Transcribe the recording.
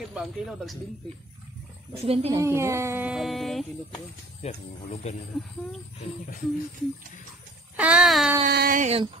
Ba ang kilo tag 70. 70 na ang kilo. Hi. Kilo to. Yan, hulugan na. Hi!